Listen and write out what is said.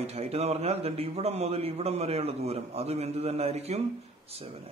Height എന്ന് പറഞ്ഞാൽ ഇവിടം മുതൽ ഇവിടം വരെയുള്ള ദൂരം, അതും എന്ത് തന്നെ ആയിരിക്കും? 7.